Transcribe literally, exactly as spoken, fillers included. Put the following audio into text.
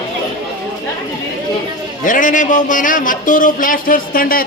ಎರಡನೇ ಬಹುಮಾನ ಮತ್ತೂರು ಬ್ಲಾಸ್ಟರ್ಸ್ ತಂಡ.